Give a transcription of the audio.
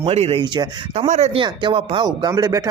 મળી રહી છે. તમારે ત્યાં કેવા ભાવ ગામડે બેઠા?